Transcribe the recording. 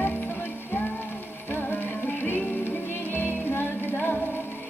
Случается в жизни иногда.